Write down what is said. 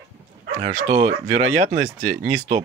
Что вероятность не 100.